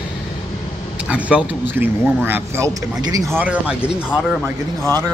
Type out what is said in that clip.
I felt it was getting warmer. I felt, am I getting hotter? Am I getting hotter? Am I getting hotter?